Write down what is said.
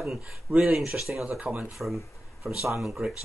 Really interesting other comment from Simon Grix.